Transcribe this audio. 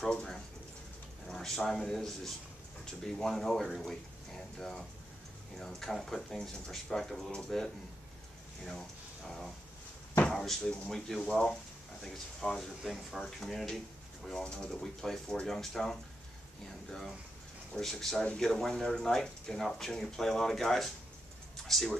Program. And our assignment is to be 1-0 every week, and kind of put things in perspective a little bit. And obviously when we do well, I think it's a positive thing for our community. We all know that we play for Youngstown, and we're just excited to get a win there tonight, get an opportunity to play a lot of guys, see what